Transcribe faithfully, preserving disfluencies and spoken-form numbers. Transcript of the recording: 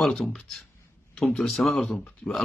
ولا تنبت، تمطر السماء ولا تنبت. يبقى.